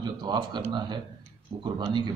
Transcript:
जो तवाफ़ करना है वो कुर्बानी के।